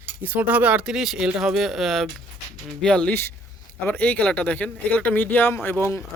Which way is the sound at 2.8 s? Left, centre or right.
Centre.